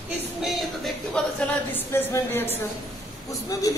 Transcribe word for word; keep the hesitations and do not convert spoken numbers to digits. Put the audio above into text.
इसमें ये तो देखते पता चला डिस्प्लेसमेंट रिएक्शन, उसमें भी।